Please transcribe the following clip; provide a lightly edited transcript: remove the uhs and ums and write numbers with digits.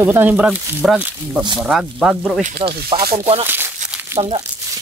Butang yung brag bag bro eh. Butang paakon ko ana. Tangga.